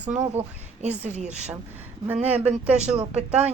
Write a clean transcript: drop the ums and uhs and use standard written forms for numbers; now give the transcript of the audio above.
Знову із віршем. Мене бентежило питання.